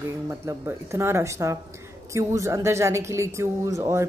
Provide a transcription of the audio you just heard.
गई हूँ, मतलब इतना रश था, क्यूज़ अंदर जाने के लिए क्यूज़ और।